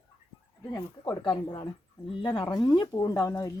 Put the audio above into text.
ഇത് ഞങ്ങൾക്ക് കൊടുക്കാനുള്ളതാണ്. നല്ല നിറഞ്ഞ് പൂവുണ്ടാവുന്ന വലിയ.